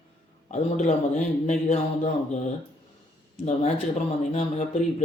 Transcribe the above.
அது மட்டும் இல்லாமல் பார்த்தீங்கன்னா இன்றைக்கி தான் வந்து அவனுக்கு இந்த மேட்சுக்கு அப்புறம் பார்த்தீங்கன்னா மிகப்பெரிய.